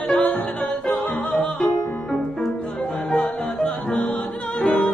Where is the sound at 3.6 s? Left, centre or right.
Centre.